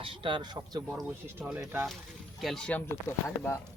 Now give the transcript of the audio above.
ঘাসটার সবচেয়ে বড় বৈশিষ্ট্য হলো এটা ক্যালসিয়ামযুক্ত ঘাস বা।